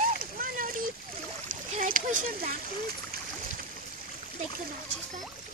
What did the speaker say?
Come on, Odie. Can I push him backwards? Like the mattress back?